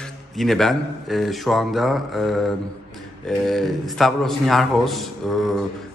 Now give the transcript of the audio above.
Yine ben şu anda Stavros Niarchos.